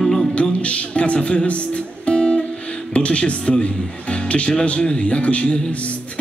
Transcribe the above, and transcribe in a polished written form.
Gonisz kaca fest, bo czy się stoi, czy się leży, jakoś jest.